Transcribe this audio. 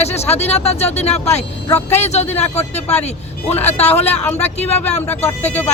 দেশের স্বাধীনতা যদি না পাই, রক্ষাই যদি না করতে পারি, তাহলে আমরা কিভাবে আমরা ঘর থেকে।